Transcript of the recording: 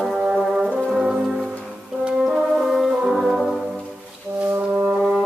(no speech)